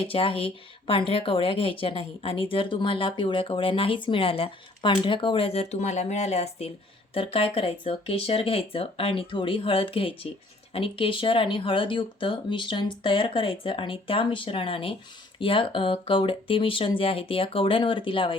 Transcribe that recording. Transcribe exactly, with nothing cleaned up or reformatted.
आहे, पांढऱ्या कवड्या घ्यायच्या नाही. आणि जर तुम्हाला पिवळ्या कवड्या नाहीच मिळाल्या, पांढऱ्या कवड्या जर तुम्हाला मिळाल्या असतील तर काय करायचं, केशर घ्यायचं आणि थोडी हळद घ्यायची आणि केशर आणि हळदयुक्त मिश्रण तयार करायचं आणि त्या मिश्रणाने या कवड्या ते मिश्रण जे आहे ते या कवड्यांवरती लावायचं.